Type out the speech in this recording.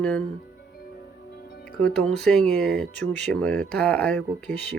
그 동생의 중심을 다 알고 계시고.